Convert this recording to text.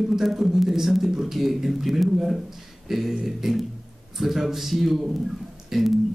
Plutarco es muy interesante porque, en primer lugar, fue traducido en